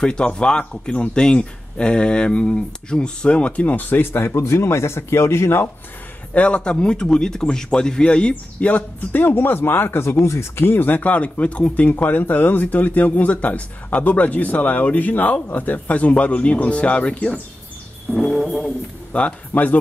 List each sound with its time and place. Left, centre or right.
0.0 s speech: centre; by 4.3 s left
4.3 s speech: left
6.3 s a man's voice: left
18.1 s music: centre
19.1 s a man's voice: left